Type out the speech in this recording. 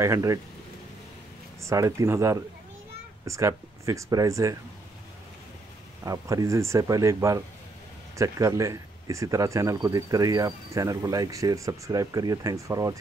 500, 3500 इसका fix price है। आप ख़रीदने से पहले एक बार चेक कर लें। इसी तरह चैनल को देखते रहिए। आप चैनल को like, share, subscribe करिए। Thanks for watching.